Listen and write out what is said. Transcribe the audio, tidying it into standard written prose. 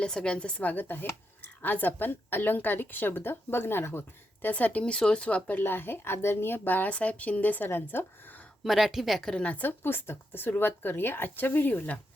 आपल्या सगळ्यांचं स्वागत आहे. आज आपण अलंकारिक शब्द बघणार आहोत. त्यासाठी मी सोर्स वापरला आहे आदरणीय बाळासाहेब शिंदे सरांचं मराठी व्याकरणाचं पुस्तक. तर सुरुवात करूया आजच्या व्हिडिओला.